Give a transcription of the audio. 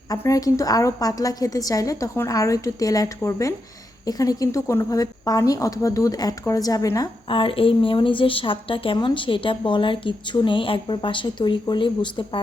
আপনারা কিন্তু আরও পাতলা খেতে চাইলে তখন আরও একটু তেল অ্যাড করবেন। এখানে কিন্তু কোনোভাবে পানি অথবা দুধ অ্যাড করা যাবে না। আর এই মেয়োনিজের স্বাদটা কেমন সেটা বলার কিচ্ছু নেই, একবার বাসায় তৈরি করলেই বুঝতে পারবেন।